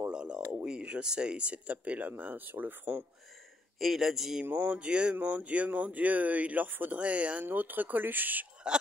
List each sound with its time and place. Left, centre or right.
0.1 s a sound: centre
0.7 s speech: right
3.8 s speech: centre
4.5 s speech: right
7.4 s speech: right